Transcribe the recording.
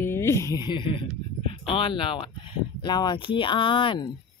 อ้อนเราอะ เราอะขี้อ้อน